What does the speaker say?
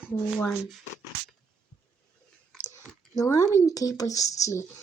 Вон. Новенький почти.